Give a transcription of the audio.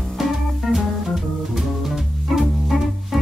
(no speech)